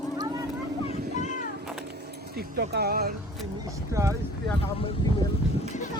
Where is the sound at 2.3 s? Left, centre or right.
Right.